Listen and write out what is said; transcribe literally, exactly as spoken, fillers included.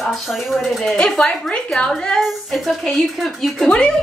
I'll show you what it is. If I break out, Des, it's okay. You could, you could. What do you